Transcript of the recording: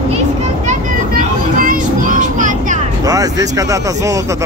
Здесь когда-то добывали золото. Да, здесь когда-то золото.